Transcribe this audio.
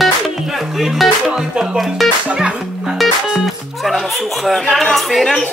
We zijn allemaal vroeg aan het veren.